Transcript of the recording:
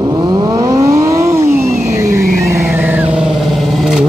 (no speech)